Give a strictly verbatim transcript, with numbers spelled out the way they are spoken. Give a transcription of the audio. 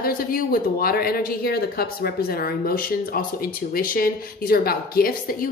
Others of you with the water energy here, the cups represent our emotions, also intuition. These are about gifts that you